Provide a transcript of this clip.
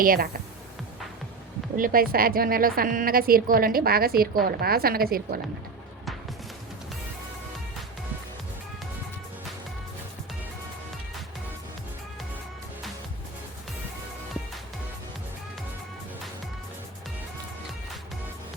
అయ్యేదాకా. ఉల్లిపాయ సాధ్యమైన మేరలో సన్నగా చీరుకోవాలండి, బాగా చీరుకోవాలి, బాగా సన్నగా చీరుకోవాలన్నమాట.